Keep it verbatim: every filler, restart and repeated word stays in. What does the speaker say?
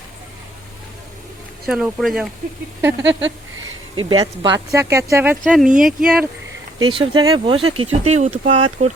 চলো উপরে যাও। এই বাচ্চা ক্যাচা বাচ্চা নিয়ে কি আর এইসব জায়গায় বসে কিছুতেই উৎপাত।